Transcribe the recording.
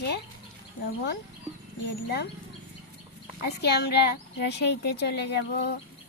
লবণ দিয়ে দিলাম। আজকে আমরা রাজশাহীতে চলে যাব।